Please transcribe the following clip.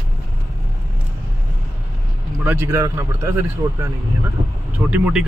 बड़ा जिगरा रखना पड़ता है सर इस रोड पे आने के लिए ना, छोटी मोटी।